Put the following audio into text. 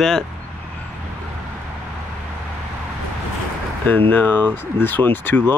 That. And now this one's too long.